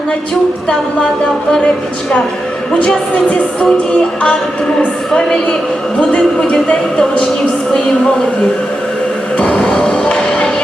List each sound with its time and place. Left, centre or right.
2.8 s speech: left
5.1 s speech: left
9.4 s music: left